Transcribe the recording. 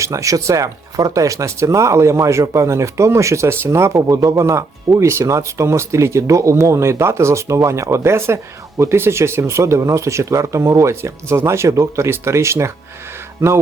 Що це фортечна стіна, але я майже впевнений в тому, що ця стіна побудована у 18 столітті до умовної дати заснування Одеси у 1794 році, зазначив доктор історичних наук.